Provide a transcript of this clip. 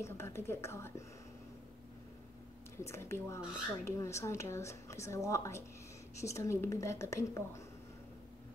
I'm about to get caught. And it's gonna be a while before I do my Sanchez, because she still didn't give me back the pink ball.